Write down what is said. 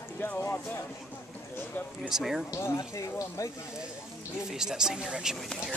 You got a lot better. You get some air? Let me face that same direction with you there.